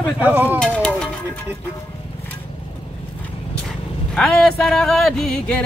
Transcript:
Bɛ taa so. A ye saraka di gɛrɛ.